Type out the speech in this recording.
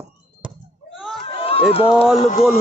এই বল গোল।